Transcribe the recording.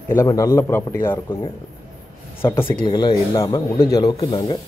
எல்லாமே நல்ல ப்ராப்பர்ட்டியாக இருக்குங்க. சட்ட சிக்கல்கள்லாம் இல்லாமல் முடிஞ்ச அளவுக்கு நாங்கள்.